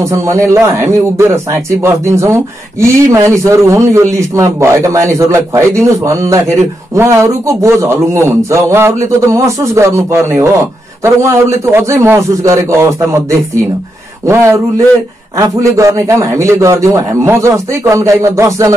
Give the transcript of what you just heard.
आउँछन् भने ल हामी उभिएर साक्षी बसिदिन्छौँ, यी मानिसहरू हुन्, यो लिस्टमा भएका मानिसहरूलाई खुवाइदिनुहोस् भन्दाखेरि उहाँहरूको बोझ हलुङ्गो हुन्छ। उहाँहरूले त्यो त महसुस गर्नुपर्ने हो, तर उहाँहरूले त्यो अझै महसुस गरेको अवस्था म देख्दिनँ। उहाँहरूले आफूले गर्ने काम हामीले गरिदिउँ, म जस्तै कन्काईमा 10 जना।